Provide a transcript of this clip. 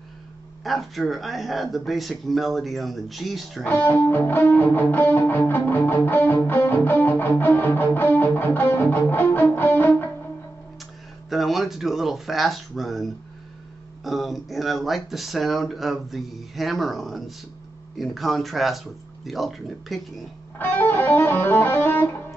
After I had the basic melody on the G string, then I wanted to do a little fast run, and I liked the sound of the hammer-ons in contrast with the alternate picking.